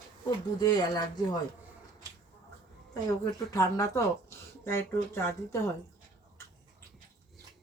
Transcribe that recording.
ওর দুধে অ্যালার্জি হয়, তাই ওকে একটু ঠান্ডা তো, তাই একটু চা দিতে হয়।